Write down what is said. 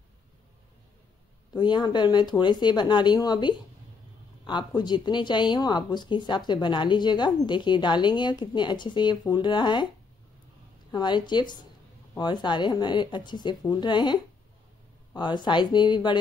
तो यहाँ पर मैं थोड़े से बना रही हूँ अभी, आपको जितने चाहिए हो आप उसके हिसाब से बना लीजिएगा। देखिए डालेंगे और कितने अच्छे से ये फूल रहा है हमारे चिप्स, और सारे हमारे अच्छे से फूल रहे हैं और साइज़ में भी बड़े।